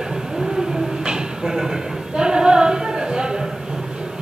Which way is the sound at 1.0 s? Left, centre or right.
Centre.